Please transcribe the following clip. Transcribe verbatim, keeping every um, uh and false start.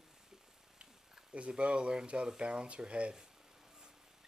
Isabella learns how to balance her head.